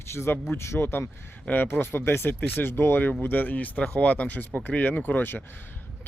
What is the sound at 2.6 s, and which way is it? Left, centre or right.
Speech, left.